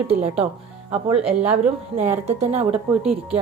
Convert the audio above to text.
കിട്ടില്ല കേട്ടോ. അപ്പോൾ എല്ലാവരും നേരത്തെ തന്നെ അവിടെ പോയിട്ട് ഇരിക്കുക.